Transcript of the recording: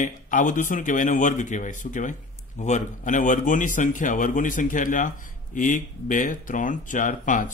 આ બધું શું કહેવાય? એને વર્ગ કહેવાય. શું કહેવાય? વર્ગ. અને વર્ગોની સંખ્યા, વર્ગોની સંખ્યા એટલે આ 1, 2, 3, 4, 5.